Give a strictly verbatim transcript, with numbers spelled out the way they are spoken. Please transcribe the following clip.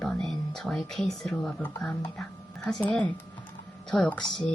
이번엔 저의 케이스로 와볼까 합니다. 사실 저 역시